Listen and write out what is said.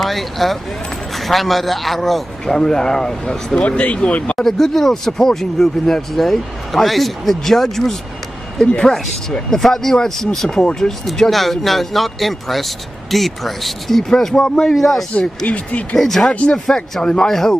I clamour the arrow. Clamour the arrow, that's the word. Had a good little supporting group in there today. Amazing. I think the judge was impressed. Yes, the fact that you had some supporters, the judge was impressed. No, not impressed. Depressed. Depressed. Well, maybe that's the... He was It's had an effect on him, I hope.